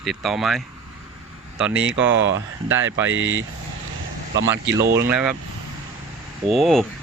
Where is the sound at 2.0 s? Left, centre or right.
Right.